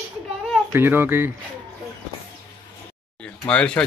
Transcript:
पिंजरों की। माहिर शाह।